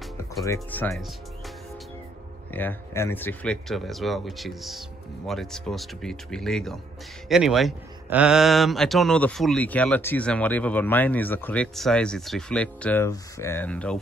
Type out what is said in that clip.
The correct size. Yeah, and it's reflective as well, which is what it's supposed to be to be legal. Anyway, I don't know the full legalities and whatever, but mine is the correct size. It's reflective, and